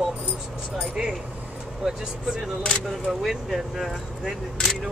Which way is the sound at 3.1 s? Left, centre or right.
Centre.